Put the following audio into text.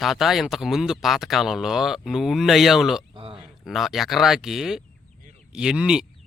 తాత, ఇంతకు ముందు పాతకాలంలో నువ్వు ఉన్న అయ్యాంలో నా ఎకరాకి ఎన్ని?